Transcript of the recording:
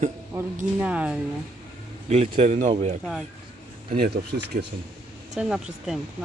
Oryginalne. Glicerynowy jakiś. Tak. A nie, to wszystkie są. Cena przystępna.